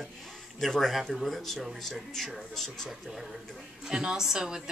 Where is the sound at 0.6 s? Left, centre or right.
Centre.